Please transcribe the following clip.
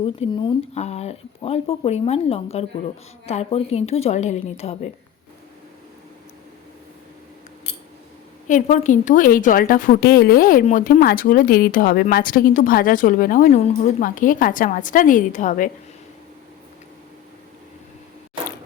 নুন আর অল্প পরিমাণ লঙ্কার গুঁড়ো। তারপর কিন্তু জল ঢেলে নিতে হবে। এরপর কিন্তু এই জলটা ফুটে এলে এর মধ্যে মাছগুলো দিয়ে দিতে হবে। মাছটা কিন্তু ভাজা চলবে না, ওই নুন হলুদ মাখিয়ে কাঁচা মাছটা দিয়ে দিতে হবে।